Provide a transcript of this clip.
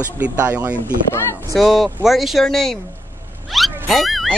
Nosebleed tayo ngayon dito, no? So, where is your name? Hey?